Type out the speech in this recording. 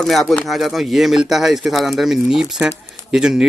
मैं आपको दिखाना चाहता हूँ, ये मिलता है, इसके साथ अंदर में नीब्स हैं, ये जो।